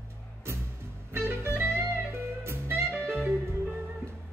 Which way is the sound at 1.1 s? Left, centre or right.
Right.